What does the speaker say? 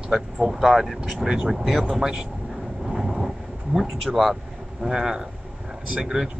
Deve voltar ali para os 3,80, mas muito de lado, né? Sem grande